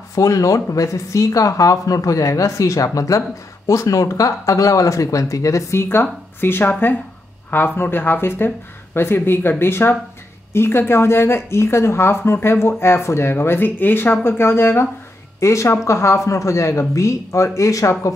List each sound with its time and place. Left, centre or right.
0.1 s speech: left